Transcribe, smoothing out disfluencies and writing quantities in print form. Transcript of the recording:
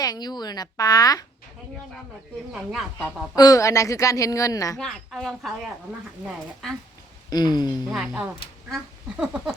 งอยู่นั่นน่ะป้า ให้เงินมากินอย่างยากต่อ เออ อันนั้นคือการเห็นเงินนะ ยากเอายังเขาอยากเอามาหาใหญ่อะ อืม ยากเอาอ่ะ